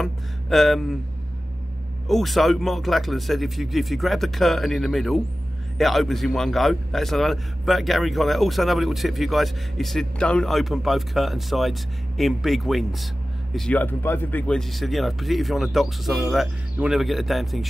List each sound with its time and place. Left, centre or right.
0.0 s a man's voice: centre
2.0 s a man's voice: centre